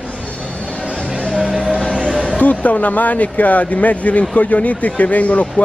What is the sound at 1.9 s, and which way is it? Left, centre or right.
Music, right.